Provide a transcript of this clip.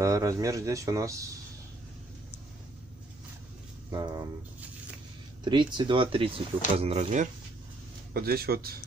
Размер здесь у нас 32-30 указан размер. Вот здесь вот.